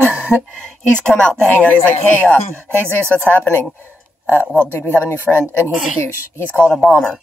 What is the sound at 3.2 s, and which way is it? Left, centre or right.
Speech, left.